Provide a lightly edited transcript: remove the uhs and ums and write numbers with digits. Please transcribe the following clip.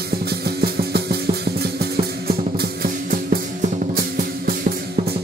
(no speech)